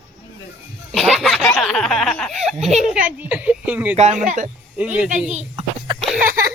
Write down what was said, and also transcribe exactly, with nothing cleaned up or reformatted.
इंग्रजी. काय म्हणताय? इंग्रजी.